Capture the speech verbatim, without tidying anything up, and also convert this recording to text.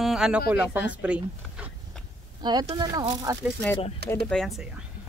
Ano ko lang, pang spring. Ah, ito na lang oh. At least meron. Pwede pa yan sa'yo.